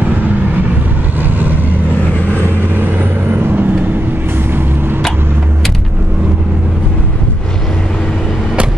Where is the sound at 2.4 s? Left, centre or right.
Right.